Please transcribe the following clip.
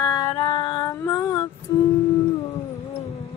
I'm a fool.